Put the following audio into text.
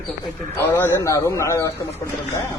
ಅವ್ರು ಅದೇ ನಾ ರೂಮ್ ನಾಳೆ ವ್ಯವಸ್ಥೆ ಮಾಡ್ಕೊಡ್ತಾರಂತೆ.